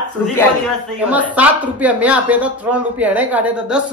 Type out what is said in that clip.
રૂપિયા. એમાં 7 રૂપિયા મેં આપ્યા હતા, 3 રૂપિયા એણે કાઢ્યા હતા, 10.